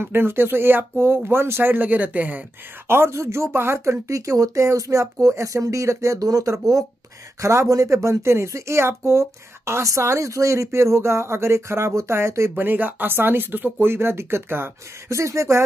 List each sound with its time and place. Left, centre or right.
0.0 s speech: right
2.9 s speech: right
7.3 s speech: right
12.5 s speech: right
15.0 s speech: right